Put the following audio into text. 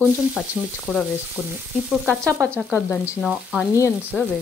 కొంచెం పచ్చిమిర్చి కూడా వేసుకుని ఇప్పుడు కచ్చా పచ్చాక దంచిన ఆనియన్స్.